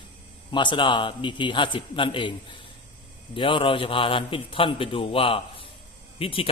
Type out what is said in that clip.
Mazda BT 50 นั่นเอง เดี๋ยวเราจะพาท่านไปดูว่า วิธี